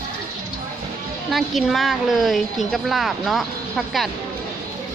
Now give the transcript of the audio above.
น่ากินมากเลย กินกับลาบเนาะผักกัด